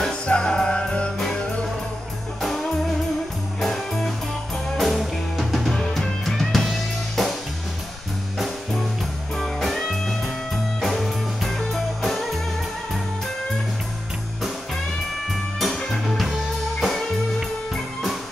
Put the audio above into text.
Inside of you.